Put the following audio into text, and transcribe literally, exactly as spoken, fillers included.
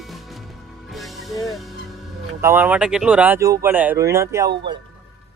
તમારા માટે કેટલું રાહ જોવું પડે, રોહિણાથી આવવું પડે.